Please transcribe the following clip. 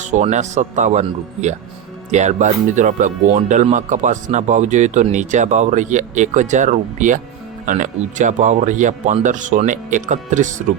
157 રૂપિયા. ત્યારબાદ મિત્રો, આપણે ગોંડલમાં કપાસના ભાવ જોઈએ તો નીચા ભાવ રહ્યા 1000 રૂપિયા અને ઊંચા ભાવ રહ્યા 1531 રૂપિયા.